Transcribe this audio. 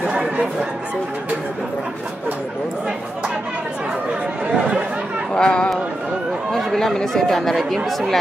Waaw, auzu billahi mina seytaani rajim, bisimilah.